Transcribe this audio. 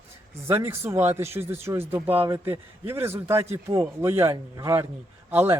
Заміксувати, щось до чогось додати. І в результаті по лояльній, гарній, але